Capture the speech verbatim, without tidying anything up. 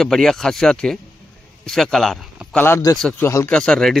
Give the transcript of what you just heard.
बढ़िया खासियत है इसका कलर, आप कलर देख सकते हो, हल्का सा रेड।